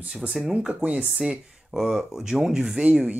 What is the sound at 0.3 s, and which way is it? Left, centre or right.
Speech, centre.